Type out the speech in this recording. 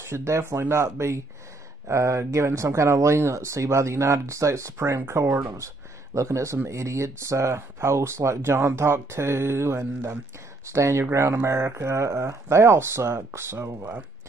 Should definitely not be given some kind of leniency by the United States Supreme Court. I was looking at some idiots posts like John Talk 2 and Stand Your Ground America. They all suck. So.